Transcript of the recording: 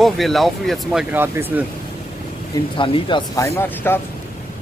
Wir laufen jetzt mal gerade ein bisschen in Tanitas Heimatstadt.